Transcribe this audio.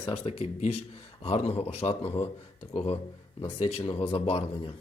Все ж таки більш гарного, ошатного, такого насиченого забарвлення.